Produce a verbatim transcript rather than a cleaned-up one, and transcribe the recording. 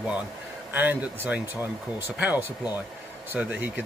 One, and at the same time, of course, a power supply, so that he could